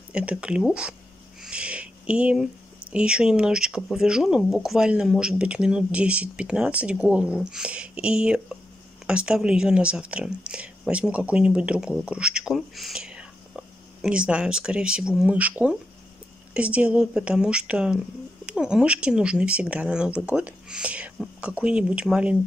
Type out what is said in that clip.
Это клюв. И еще немножечко повяжу, но буквально, может быть, минут 10-15 голову. И оставлю ее на завтра. Возьму какую-нибудь другую игрушечку. Не знаю, скорее всего, мышку сделаю, потому что, ну, мышки нужны всегда на Новый год. Какую-нибудь маленькую.